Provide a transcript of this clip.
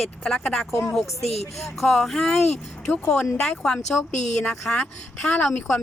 กรกฎาคม 64 ขอให้ทุกคนได้ความโชคดีนะคะ ถ้าเรามีความ